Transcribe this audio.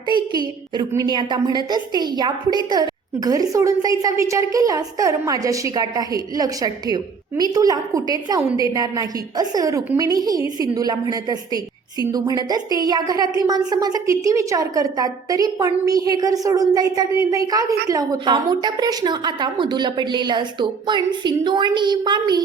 की रुक्मिणी आता म्हणत असते, यापुढे तर घर सोडून जायचा विचार केलास तर माझ्याशी गाठ आहे, लक्षात ठेव, मी तुला कुठेच जाऊन देणार नाही, असं रुक्मिणी ही सिंधूला म्हणत असते. सिंधू म्हणत असते, या घरातली माणसं माझा किती विचार करतात, तरी पण मी हे घर सोडून जायचा निर्णय का घेतला होता? हा मोठा प्रश्न आता मधूला पडलेला असतो. पण सिंधू आणि मामी.